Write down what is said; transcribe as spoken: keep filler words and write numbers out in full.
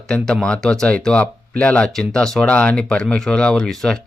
अत्यंत महत्त्वाचा आहे. तो आपल्याला चिंता सोडा आणि परमेश्वरावर विश्वास.